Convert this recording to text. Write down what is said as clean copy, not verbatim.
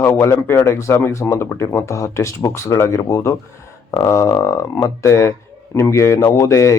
Olympiad ಎಕ್ಸಾಮಿಗೆ ಸಂಬಂಧಪಟ್ಟಿರುವಂತಹ text ಬುಕ್ಸ್ಗಳಾಗಿರ್ಬೋದು, ಮತ್ತು ನಿಮಗೆ ನವೋದಯ.